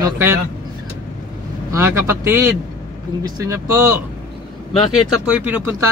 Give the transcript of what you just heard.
Kaya mga kapatid, kung gusto niya po makita po yung pinupuntahan.